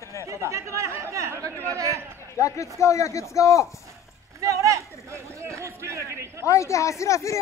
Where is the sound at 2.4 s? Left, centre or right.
Left.